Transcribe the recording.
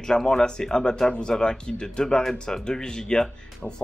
Clairement là c'est imbattable, vous avez un kit de 2 barrettes de 8 Go. Donc